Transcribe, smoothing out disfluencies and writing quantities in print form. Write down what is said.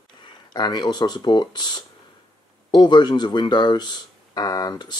And it also supports all versions of Windows and